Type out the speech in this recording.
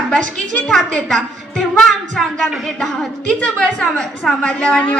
शाबासकीची थाप देता, तेव्हा आमच्या अंगामध्ये 10 हत्तीचं बळ सामारल्यावानी.